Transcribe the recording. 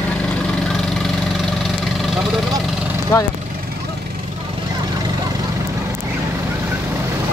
Kamu dulu, Bang. Ya, ya.